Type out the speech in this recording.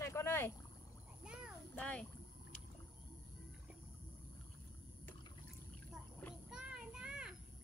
Này con ơi. Đây.